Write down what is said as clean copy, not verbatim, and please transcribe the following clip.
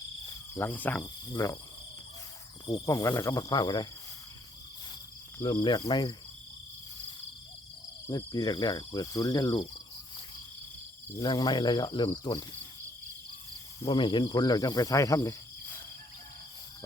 หลังสร้างแล้ว ปลูกพร้อมกันแล้วก็บักพร้าวก็ได้ เริ่มแรกไหม ในปีแรกๆเปิดศูนย์เรียนรู้ แรงไม้ระยะเริ่มต้น ว่าไม่เห็นผลแล้วจังไปไทยทำเลย